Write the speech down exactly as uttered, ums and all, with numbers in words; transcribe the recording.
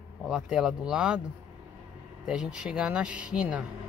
Olha lá a tela do lado. Até a gente chegar na China.